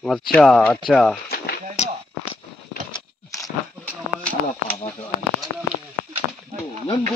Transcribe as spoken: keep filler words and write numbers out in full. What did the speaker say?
Acha, acha.